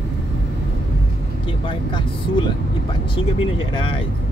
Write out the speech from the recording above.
Aqui é bairro Caçula, Ipatinga, Minas Gerais.